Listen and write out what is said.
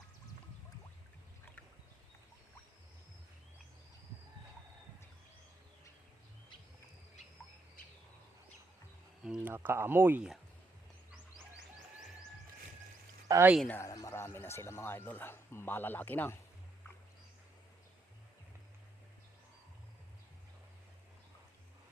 Nakaamoy. Ay na, marami na sila mga idol. Malalaki na.